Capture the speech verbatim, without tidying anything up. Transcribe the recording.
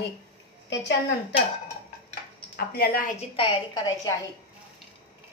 त्याच्यानंतर आपल्याला ह्याची तयारी करायची आहे.